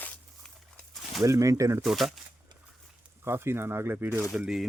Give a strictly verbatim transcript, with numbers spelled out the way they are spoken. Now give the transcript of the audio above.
Well maintained ತೋಟ. Coffee ನಾನು ಆಗಲೇ ವಿಡಿಯೋದಲ್ಲಿ.